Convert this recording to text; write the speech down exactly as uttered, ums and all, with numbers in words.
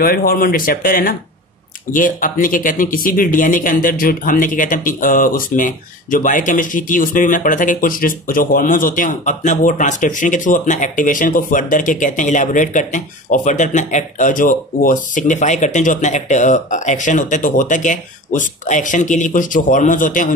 Hormone receptor है ना, ये अपने क्या कहते हैं किसी भी डीएनए के अंदर जो हमने क्या कहते हैं अपनी उसमें जो बायोकेमिस्ट्री थी उसमें भी मैं पढ़ा था कि कुछ जो, जो हार्मोन्स होते हैं अपना वो ट्रांसक्रिप्शन के थ्रू अपना एक्टिवेशन को फर्दर क्या कहते हैं इलेबोरेट करते हैं और फर्दर अपना एक्ट, जो वो सिग्निफाई करते हैं जो अपना एक्शन होता है। तो होता क्या है, उस एक्शन के लिए कुछ जो हार्मोन्स होते हैं।